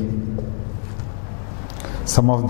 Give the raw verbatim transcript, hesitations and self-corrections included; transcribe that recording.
Some of